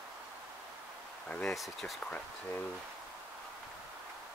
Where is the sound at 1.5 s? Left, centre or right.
Centre.